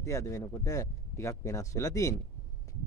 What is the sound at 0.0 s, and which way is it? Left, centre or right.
Speech, left.